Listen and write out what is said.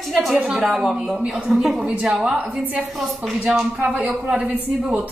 Inaczej ja wygrałam, no. Mi o tym nie powiedziała, więc ja wprost powiedziałam kawa i okulary, więc nie było.